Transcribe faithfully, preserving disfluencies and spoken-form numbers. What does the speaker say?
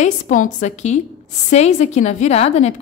Seis pontos aqui, seis aqui na virada, né?